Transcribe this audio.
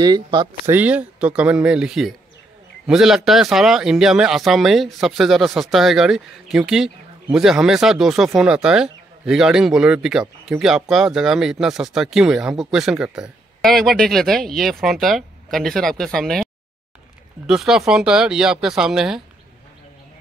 ये बात सही है तो कमेंट में लिखिए। मुझे लगता है सारा इंडिया में आसाम में ही सबसे ज़्यादा सस्ता है गाड़ी, क्योंकि मुझे हमेशा 200 फ़ोन आता है regarding Bolero pickup, क्योंकि आपका जगह में इतना सस्ता क्यों है, हमको क्वेश्चन करता है। एक बार देख लेते हैं, ये front tyre condition आपके सामने है, दूसरा फ्रंट टायर ये आपके सामने है।